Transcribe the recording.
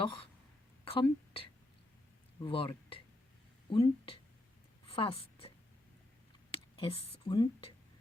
Noch kommt Wort und fast. Es und.